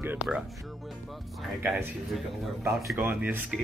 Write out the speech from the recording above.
Good, bro. All right, guys, here we go. We're about to go on the escape.